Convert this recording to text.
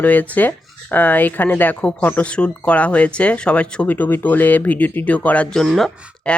রয়েছে। এখানে দেখো ফটোশুট করা হয়েছে, সবাই ছবি টবি তোলে ভিডিও টিডিও করার জন্য।